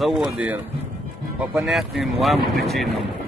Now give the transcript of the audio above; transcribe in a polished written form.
Заводера. По понятным вам причинам.